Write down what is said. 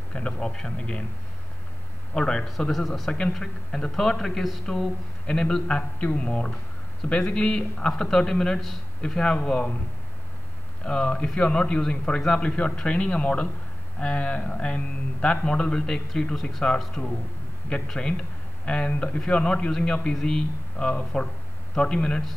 kind of option again. Alright, so this is a second trick, and the third trick is to enable active mode. So basically after 30 minutes, if you have if you are not using, for example, if you are training a model and that model will take 3 to 6 hours to get trained, and if you are not using your PC for 30 minutes,